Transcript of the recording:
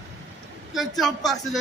Quelqu'un passe.